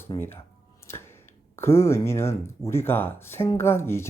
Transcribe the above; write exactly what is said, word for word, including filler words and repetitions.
그 의미는 우리가 생각 이전.